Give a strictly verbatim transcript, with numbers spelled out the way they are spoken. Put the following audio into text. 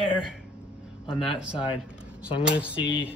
There on that side. So I'm gonna see.